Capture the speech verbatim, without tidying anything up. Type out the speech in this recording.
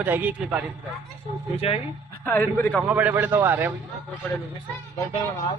जाएगी क्लिप आ रही है। क्यों जाएगी? इनको दिखाऊंगा, बड़े बड़े लोग आ रहे हैं अभी। बड़े लोग बर्थडे।